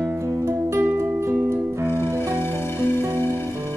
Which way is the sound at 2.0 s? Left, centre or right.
Right.